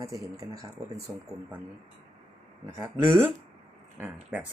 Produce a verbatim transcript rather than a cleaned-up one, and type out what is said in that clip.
น่าจะเห็นกันนะครับ ว่าเป็นทรงกลมตอนนี้ นะครับ หรือ อ่าแบบ